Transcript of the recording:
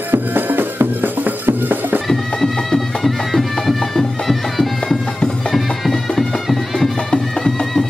(no speech)